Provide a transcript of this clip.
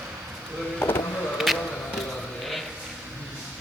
Burada bir adam da var, adam da var ya.